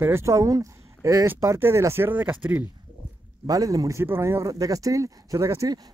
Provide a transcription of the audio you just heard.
Pero esto aún es parte de la Sierra de Castril, ¿vale? Del municipio de Castril, Sierra de Castril.